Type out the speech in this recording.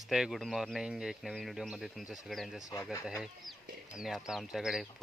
नमस्ते, good morning. एक नवीन व्हिडिओमध्ये तुमचं सगळ्यांचं स्वागत आहे. आणि आता आमच्याकडे.